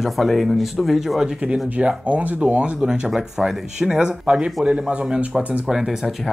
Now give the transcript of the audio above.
Já falei no início do vídeo, eu adquiri no dia 11 do 11, durante a Black Friday chinesa. Paguei por ele mais ou menos R$ 447.